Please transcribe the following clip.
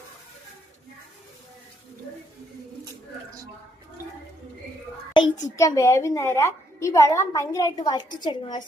ഈ ചിക്കൻ വേവുന്നേരെ ഈ വെള്ളം ഭയങ്കരമായിട്ട് വറ്റിച്ചെടുക്കണം.